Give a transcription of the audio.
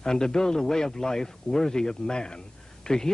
And to build a way of life worthy of man, to heal.